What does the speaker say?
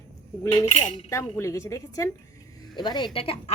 গুলে নিয়েছি, একদম গুলে গেছে, দেখেছেন? এবারে এটাকে।